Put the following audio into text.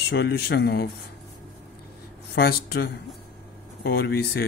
Solution of first, or we say.